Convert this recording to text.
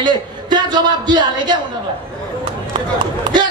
त्यहाँ जवाब दिइहालेँ क्या उनीहरूलाई।